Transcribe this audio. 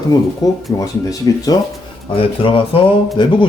같은 거 놓고 이용하시면 되시겠죠. 안에 들어가서 내부.